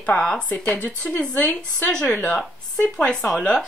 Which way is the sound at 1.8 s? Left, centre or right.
Left.